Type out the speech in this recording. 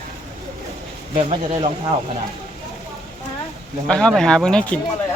แบบว่าจะได้รองเท้าขนาด ไปเข้าไปหาเบิ่งได้กิน